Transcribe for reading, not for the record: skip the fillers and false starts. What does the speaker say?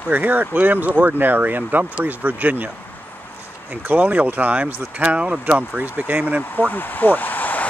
We're here at Williams Ordinary in Dumfries, Virginia. In colonial times, the town of Dumfries became an important port.